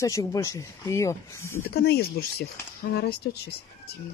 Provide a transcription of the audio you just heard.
Кусочек больше ее. Так она ест больше всех. Она растет сейчас активно.